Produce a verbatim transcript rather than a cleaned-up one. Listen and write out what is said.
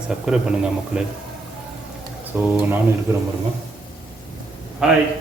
Subscribe பண்ணுங்கள் மக்களே. So நானும் இருக்கிறேன் பாருங்க. ஹாய்.